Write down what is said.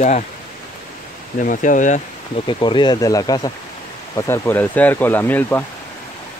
Ya, demasiado ya lo que corrí desde la casa. Pasar por el cerco, la milpa.